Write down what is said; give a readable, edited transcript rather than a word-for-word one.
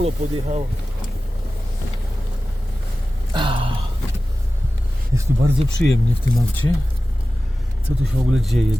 Podjechał. Jest tu bardzo przyjemnie w tym aucie. Co tu się w ogóle dzieje?